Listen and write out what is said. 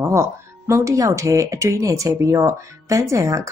ော့။မုံတယောက်တည်းအတွေးနဲ့ချဲပြီးတော့ပန်းကြံက